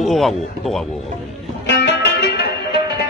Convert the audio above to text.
O xago, o xago, o xago.